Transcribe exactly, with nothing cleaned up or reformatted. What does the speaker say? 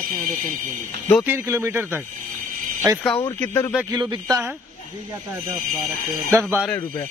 दो तीन किलोमीटर तक। इसका ऊन कितने रुपए किलो बिकता है? बिक जाता है दस बारह। दस बारह रुपए।